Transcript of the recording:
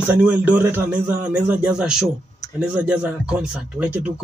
Msanii wa Eldoret anaweza jaza show, anaweza jaza concert, weke tu.